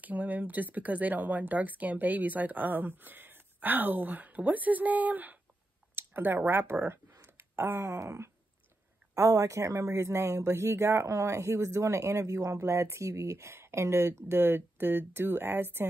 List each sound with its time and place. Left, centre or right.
0.0 s speech: right
5.9 s speech: right
6.9 s a sound: right
7.8 s wail: right
9.1 s speech: right